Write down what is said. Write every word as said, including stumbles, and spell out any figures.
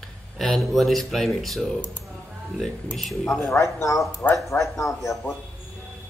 and one is private. So let me show you that. I mean, right now, right, right now, they are both.